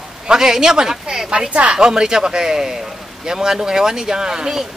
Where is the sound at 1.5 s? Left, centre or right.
Right.